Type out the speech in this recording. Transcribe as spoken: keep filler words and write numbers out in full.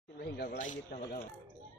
गड़बड़ा गई।